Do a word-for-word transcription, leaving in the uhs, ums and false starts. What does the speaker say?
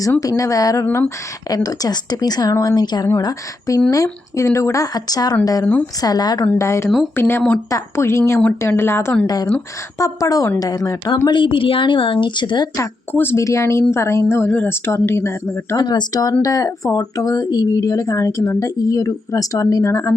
പിന്നെ വേറൊരെണ്ണം എന്തോ ചെസ്റ്റ് പീസാണോ എന്ന് എനിക്ക് അറിഞ്ഞുകൂടാ. പിന്നെ ഇതിന്റെ കൂടെ അച്ചാറുണ്ടായിരുന്നു, സലാഡ് ഉണ്ടായിരുന്നു, പിന്നെ മുട്ട, പുഴുങ്ങിയ മുട്ടയുണ്ടല്ലോ അതുണ്ടായിരുന്നു, പപ്പടവും ഉണ്ടായിരുന്നു കേട്ടോ. നമ്മൾ ഈ ബിരിയാണി വാങ്ങിച്ചത് ടക്കൂസ് ബിരിയാണി എന്ന് പറയുന്ന ഒരു റെസ്റ്റോറൻറ്റിൽ നിന്നായിരുന്നു കേട്ടോ. റെസ്റ്റോറൻറ്റ് ഫോട്ടോ ഈ വീഡിയോയിൽ കാണിക്കുന്നുണ്ട്. ഈ ഒരു റെസ്റ്റോറൻറ്റിൽ നിന്നാണ്.